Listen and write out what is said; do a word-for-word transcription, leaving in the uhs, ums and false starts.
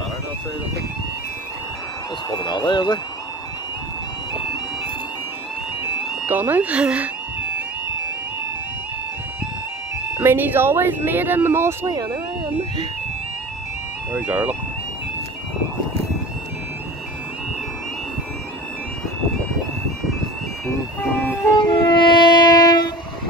That's coming that way, is it? Gone out. I mean, he's always late in the mostly anyway, isn't he? Where's Earl?